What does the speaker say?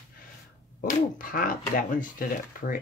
Oh, pop. That one stood up pretty.